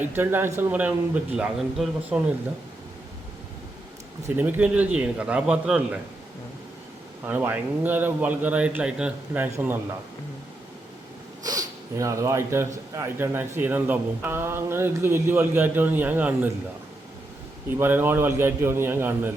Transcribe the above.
Item dance എന്ന് പറയാനൊന്നും പറ്റില്ല, അങ്ങനത്തെ ഒരു പ്രശ്നമൊന്നുമില്ല. സിനിമയ്ക്ക് വേണ്ടിയല്ലേ ചെയ്യുന്നത്, കഥാപാത്രമല്ലേ. അങ്ങനെ ഭയങ്കര വൾഗറായിട്ടുള്ള ഐറ്റം ഡാൻസ് ഒന്നുമല്ല. ഇനി അഥവാ ഐറ്റം ഡാൻസ് ചെയ്താൽ എന്താ പോകും? അങ്ങനെ ഇതിൽ വലിയ വൾഗാരിറ്റി ഒന്നും ഞാൻ കാണുന്നില്ല. ഈ പറയുന്ന പോലെ വൾഗാരിറ്റി ഒന്നും ഞാൻ കാണുന്നില്ല.